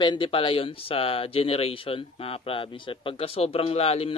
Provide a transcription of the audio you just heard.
Depende pala yon sa generation, mga province. Pagka sobrang lalim.